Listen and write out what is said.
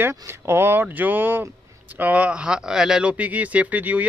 है और जो LLOP की सेफ्टी दी हुई है।